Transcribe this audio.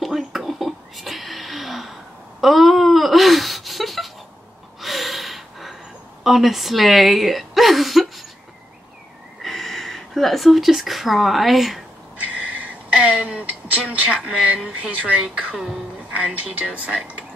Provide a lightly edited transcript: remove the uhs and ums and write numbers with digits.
Oh my gosh. Oh. Honestly. Let's all just cry. And Jim Chapman, he's really cool and he does like